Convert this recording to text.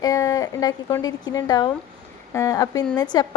ഉണ്ടാക്കിക്കൊണ്ടിരിക്കുന്നുണ്ടാവും. അപ്പോൾ ഇന്ന്.